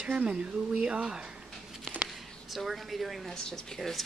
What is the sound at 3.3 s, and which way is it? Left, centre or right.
Speech, centre.